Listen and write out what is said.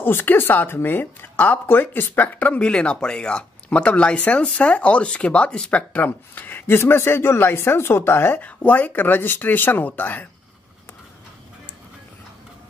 उसके साथ में आपको एक स्पेक्ट्रम भी लेना पड़ेगा, मतलब लाइसेंस है और उसके बाद स्पेक्ट्रम, जिसमें से जो लाइसेंस होता है वह एक रजिस्ट्रेशन होता है।